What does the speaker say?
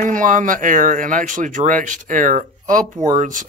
Streamline the air and actually directs air upwards.